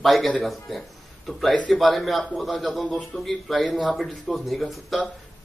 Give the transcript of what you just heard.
By कैसे कर सकते हैं। तो प्राइस के बारे में आपको बताना चाहता हूँ दोस्तों कि प्राइस मैं यहाँ पे डिस्क्लोज नहीं कर सकता।